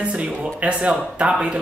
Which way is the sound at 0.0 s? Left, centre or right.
Right.